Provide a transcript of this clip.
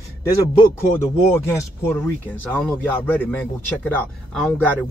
There's a book called The War Against Puerto Ricans. I don't know if y'all read it, man. Go check it out. I don't got it.